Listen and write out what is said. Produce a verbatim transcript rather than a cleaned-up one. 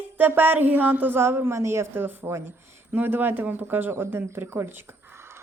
Тепер гігантозавр у мене є в телефоні. Ну і давайте вам покажу один прикольчик.